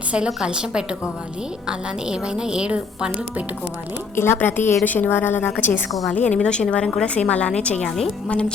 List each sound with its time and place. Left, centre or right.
0.4 s a woman's voice: right
4.1 s a woman's voice: left
4.4 s a woman's voice: left
5.5 s a woman's voice: left
5.9 s a woman's voice: centre
6.1 s a woman's voice: left
7.9 s a woman's voice: centre
8.3 s a woman's voice: left